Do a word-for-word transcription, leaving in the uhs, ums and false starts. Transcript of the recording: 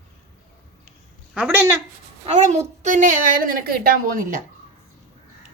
അവിടെ എന്നാ അവിടെ മുത്തിനെ ഏതായാലും നിനക്ക് കിട്ടാൻ പോകുന്നില്ല.